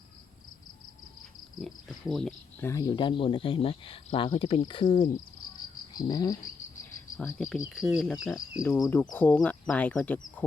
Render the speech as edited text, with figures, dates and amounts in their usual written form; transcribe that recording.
เนี่ยตัวผู้เนี่ยนะอยู่ด้านบนนะคะเห็นไหมฝาเขาจะเป็นคลื่น เห็นไหม ฝาจะเป็นคลื่นแล้วก็ดูโค้งอ่ะปลายเขาจะโค้ง